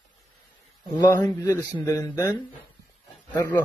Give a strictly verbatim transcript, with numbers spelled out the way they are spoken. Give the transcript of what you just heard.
Allah'ın güzel isimlerinden Er-Rahman.